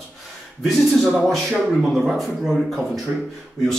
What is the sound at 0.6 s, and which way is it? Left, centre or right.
Speech, centre.